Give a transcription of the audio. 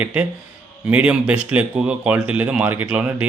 Medium బెస్ట్లు ఎక్కువగా quality లేదు మార్కెట్లోనే.